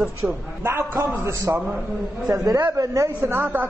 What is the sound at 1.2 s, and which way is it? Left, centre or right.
Speech, right.